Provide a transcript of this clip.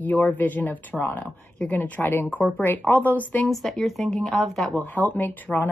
Your vision of Toronto. You're going to try to incorporate all those things that you're thinking of that will help make Toronto.